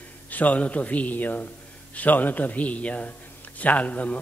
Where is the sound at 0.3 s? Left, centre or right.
Left.